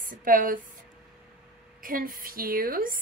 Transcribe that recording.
Both confused.